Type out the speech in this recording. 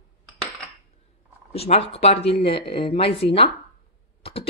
جوج معالق كبار ديال المايزينا. تقدروا.